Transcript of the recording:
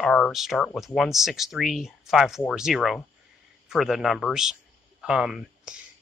Start with 163540 for the numbers.